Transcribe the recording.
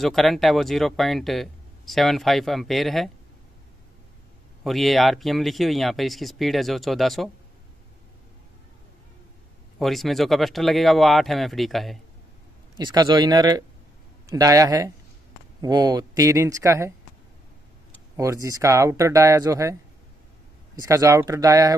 जो करंट है वो 0.75 एम्पेयर है और ये RPM लिखी हुई यहाँ पर। इसकी स्पीड है जो 1400 और इसमें जो कैपेसिटर लगेगा वो 8 MFD का है। इसका जो इनर डाया है वो 3 इंच का है और जिसका आउटर डाया जो है, इसका जो आउटर डाया है।